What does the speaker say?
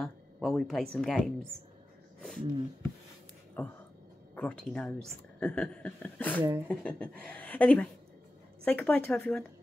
While we play some games. Oh, grotty nose. Yeah. Anyway, say goodbye to everyone.